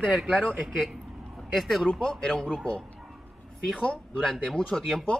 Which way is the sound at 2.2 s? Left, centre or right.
Centre.